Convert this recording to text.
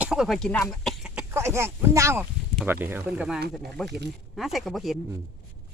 โอ้ย ข่อยกินน้ำ ข่อยแห้ง มันยาว บัดนี้ เพิ่นก็มาจั่งซี้แหละ บ่เห็น หาใส่ก็บ่เห็น